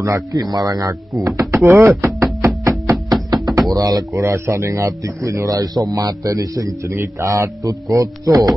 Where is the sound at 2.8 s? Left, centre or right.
Right.